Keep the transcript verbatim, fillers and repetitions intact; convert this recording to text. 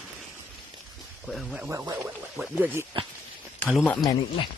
ဝဲဝဲဝဲဝဲဝဲဝဲပြီးတော့ကြည့်အလုံးမမှန်နေမယ်။